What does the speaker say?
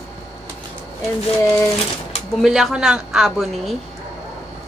And then, bumili ako ng Abony.